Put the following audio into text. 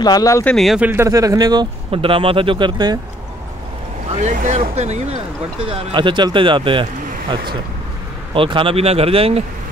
लाल लाल से नहीं है फिल्टर से रखने को, ड्रामा था जो करते हैं। अब एक जगह रुकते नहीं ना, बढ़ते जा रहे हैं। अच्छा, चलते जाते हैं। अच्छा, और खाना पीना घर जाएंगे?